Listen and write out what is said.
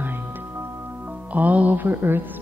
All over Earth's